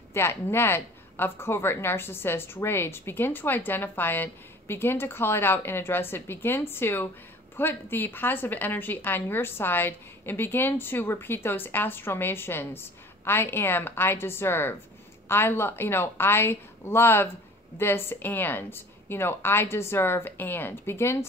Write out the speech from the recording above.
That net of covert narcissist rage, begin to identify it, begin to call it out and address it, begin to put the positive energy on your side and begin to repeat those Astromations. I am, I deserve, I love, you know, I love this and, you know, I deserve and. Begin